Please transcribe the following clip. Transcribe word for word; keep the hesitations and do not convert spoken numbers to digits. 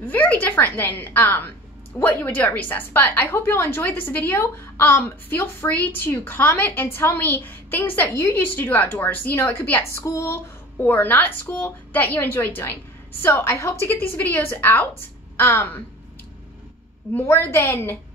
Very different than um, what you would do at recess. But I hope you all enjoyed this video. Um, feel free to comment and tell me things that you used to do outdoors. You know, it could be at school or not at school that you enjoyed doing. So I hope to get these videos out um, more than